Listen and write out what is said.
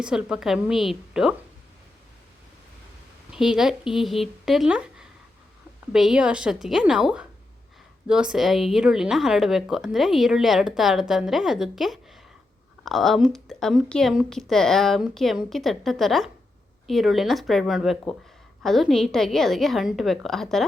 ಸ್ವಲ್ಪ ಕಮ್ಮಿ ಇಟ್ಟು ಈಗ ಈ ಹಿಟ್ಟನ್ನು ಬೇಯೋ ಅಷ್ಟೊತ್ತಿಗೆ ನಾವು ದೋಸೆ ಈರುಳ್ಳಿನ ಹರಡಬೇಕು. ಅಂದರೆ ಈರುಳ್ಳಿ ಹರಡ್ತಾ ಹರಡ್ತಾ ಅಂದರೆ ಅದಕ್ಕೆ ಅಮ್ಕಿ ಅಮ್ಕಿ ತಟ್ಟೋ ಥರ ಈರುಳ್ಳಿನ ಸ್ಪ್ರೆಡ್ ಮಾಡಬೇಕು. ಅದು ನೀಟಾಗಿ ಅದಕ್ಕೆ ಅಂಟಬೇಕು ಆ ಥರ.